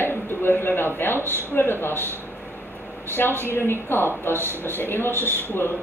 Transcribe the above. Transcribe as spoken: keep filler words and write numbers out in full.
Om te hoor dat daar wel skole was. Selfs hier in die Kaap was was 'n Engelse skool.